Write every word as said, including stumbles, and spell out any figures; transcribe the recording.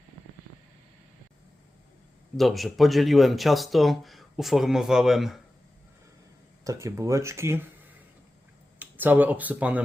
Dobrze, podzieliłem ciasto, uformowałem takie bułeczki. Całe obsypane.